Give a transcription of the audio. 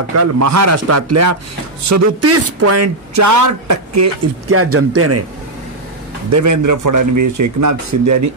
कल महाराष्ट्रातल्या 37.4% इतक्या जनतेने देवेंद्र फडणवीस, एकनाथ शिंदे आणि